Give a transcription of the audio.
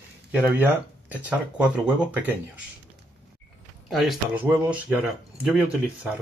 Y ahora voy a echar 4 huevos pequeños. Ahí están los huevos y ahora yo voy a utilizar